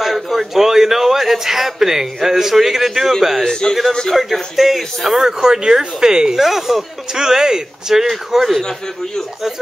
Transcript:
Well, you know what? It's happening. So what are you gonna do about it? I'm gonna record your face. I'm gonna record your face. No. Too late. It's already recorded. Not fair for you. That's